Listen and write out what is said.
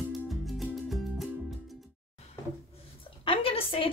I'm going to say